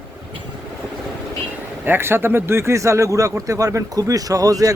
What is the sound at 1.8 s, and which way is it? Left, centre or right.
Speech, right.